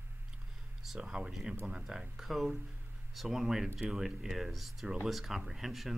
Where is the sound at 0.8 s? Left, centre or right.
Centre.